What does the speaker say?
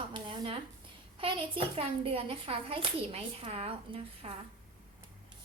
ออกมาแล้วนะไพ่ energy กลางเดือนนะคะไพ่สี่ไม้เท้านะคะ